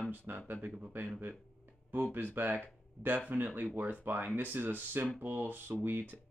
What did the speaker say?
I'm just not that big of a fan of it. Boop is back. Definitely worth buying. This is a simple, sweet,